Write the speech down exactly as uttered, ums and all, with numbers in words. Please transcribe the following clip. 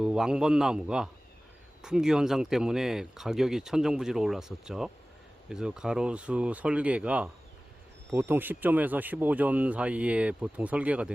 왕벚나무가 품귀 현상 때문에 가격이 천정부지로 올랐었죠. 그래서 가로수 설계가 보통 십 점에서 십오 점 사이에 보통 설계가